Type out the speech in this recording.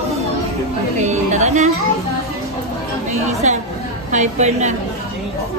Okay, tara na. May isa. Hyper na.